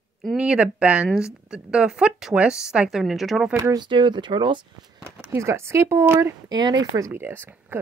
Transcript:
Knee that bends. The foot twists like the Ninja Turtle figures do, the turtles. He's got skateboard and a frisbee disc.